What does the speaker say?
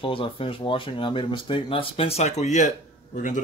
Clothes I finished washing and I made a mistake. Not spin cycle yet. We're gonna do